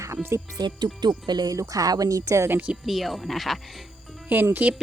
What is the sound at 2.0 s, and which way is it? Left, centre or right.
Speech, right.